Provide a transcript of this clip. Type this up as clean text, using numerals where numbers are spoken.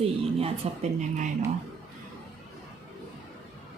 สีเนี่ยจะเป็นยังไงเนาะ